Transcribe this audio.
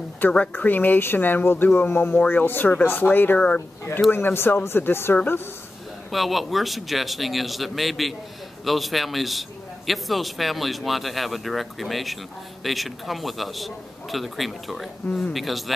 Direct cremation and we'll do a memorial service later are doing themselves a disservice? Well, what we're suggesting is that maybe those families, if those families want to have a direct cremation, they should come with us to the crematory, because